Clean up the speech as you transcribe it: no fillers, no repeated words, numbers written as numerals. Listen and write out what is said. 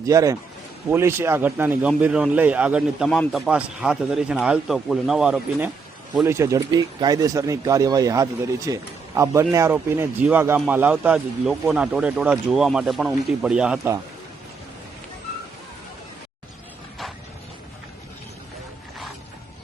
જ્યારે પોલીસે આ ઘટનાની ગંભીર નોંધ લઈ આગળની તમામ તપાસ હાથ ધરી છે અને હાલ તો કુલ 9 આરોપીને પોલીસે ઝડપી કાયદેસરની કાર્યવાહી હાથ ધરી છે. આ બંને આરોપીને જીવા ગામમાં લાવતા જ લોકોના ટોળે ટોળા જોવા માટે પણ ઉમટી પડ્યા હતા.